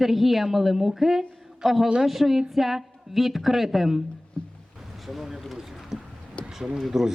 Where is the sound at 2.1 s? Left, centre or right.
Centre.